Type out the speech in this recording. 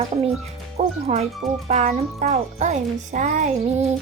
ก็มีกุ้งหอยปูปลาน้ำเต้า เอ้ยไม่ใช่ มี